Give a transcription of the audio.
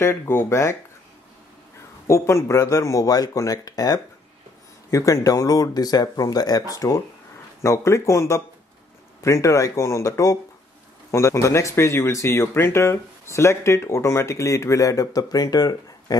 Go back, open Brother MobileConnect app. You can download this app from the App Store. Now click on the printer icon on the top. On the next page you will see your printer. Select it, automatically it will add up the printer.